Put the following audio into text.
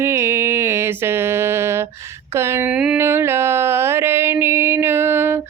కన్నులార నిను.